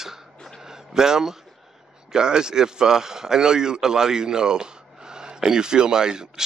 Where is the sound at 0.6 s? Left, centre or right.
Centre.